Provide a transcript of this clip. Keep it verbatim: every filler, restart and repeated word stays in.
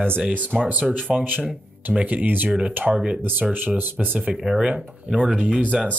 Has a smart search function to make it easier to target the search to a specific area. In order to use that